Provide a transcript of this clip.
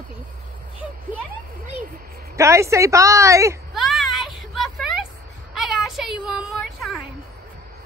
Cannon's leaving. Guys, say bye. Bye. But first, I gotta show you one more time.